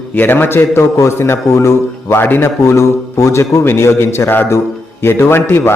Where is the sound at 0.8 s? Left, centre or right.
Left.